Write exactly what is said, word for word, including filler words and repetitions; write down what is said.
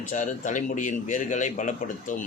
சாறு தலைமுடியின் வேர்களை பலப்படுத்தும்.